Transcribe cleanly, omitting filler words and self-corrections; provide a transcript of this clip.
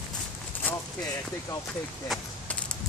Okay, I think I'll take that.